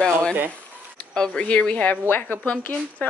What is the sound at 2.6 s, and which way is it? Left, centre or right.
Speech, left.